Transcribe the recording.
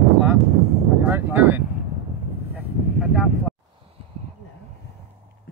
Flat. You ready? You going? I doubt flat.